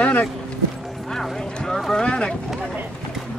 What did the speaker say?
Baranek. Baranek.